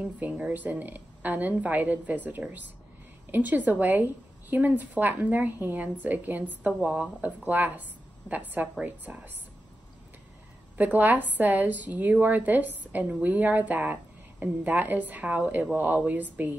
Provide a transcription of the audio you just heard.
Fingers and uninvited visitors. Inches away, humans flatten their hands against the wall of glass that separates us. The glass says, you are this and we are that, and that is how it will always be.